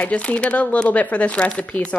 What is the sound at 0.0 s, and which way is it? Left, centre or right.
Speech, left.